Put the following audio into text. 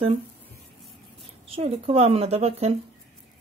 Şöyle kıvamına da bakın.